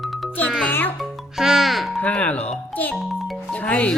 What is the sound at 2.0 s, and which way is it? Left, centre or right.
Speech, left.